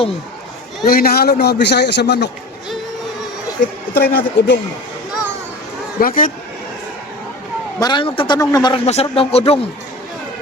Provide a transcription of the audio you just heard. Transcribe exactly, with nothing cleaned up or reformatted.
Yung hinahalo ng mga Bisaya sa manok. It, try natin udong. Bakit? Marami magtatanong na maras masarap daw ang udong.